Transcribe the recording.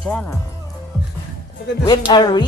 Channel. With a